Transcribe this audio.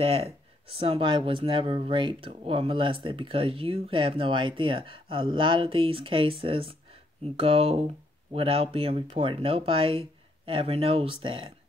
That somebody was never raped or molested, because you have no idea. A lot of these cases go without being reported. Nobody ever knows that.